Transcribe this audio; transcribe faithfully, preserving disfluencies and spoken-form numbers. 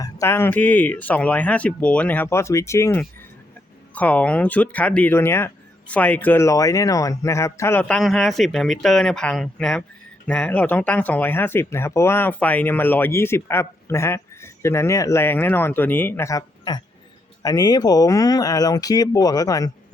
ตั้งที่ สองร้อยห้าสิบ โวลต์นะครับ เพราะ switching ของชุด class D ตัวเนี้ยไฟเกินร้อยแน่นอนนะครับ ถ้าเราตั้ง ห้าสิบเนี่ยมิเตอร์เนี่ยพังนะครับนะเราต้องตั้ง สองร้อยห้าสิบ นะครับ เพราะว่าไฟเนี่ยมัน ร้อยยี่สิบ up นะฮะฉะนั้นเนี่ยแรงแน่นอนตัวนี้นะครับอ่ะ อันนี้ผมอลองคีบบวกแล้วก่อน